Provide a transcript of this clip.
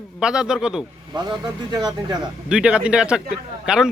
বাজার দর কত? বাজার দর 2 টাকা 3 টাকা। 2 টাকা 3 টাকা। আচ্ছা, কারণ।